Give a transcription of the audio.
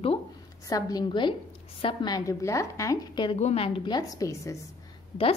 Sublingual, submandibular and pterygomandibular spaces. Thus,